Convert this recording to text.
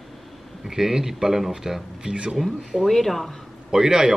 Okay, die ballern auf der Wiese rum. Oida. Oida, ja.